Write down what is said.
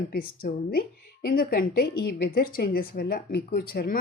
అనిపిస్తూ ఉంది. ఎందుకంటే ఈ వెదర్ చేంజెస్ వల్ల మీకు చర్మ.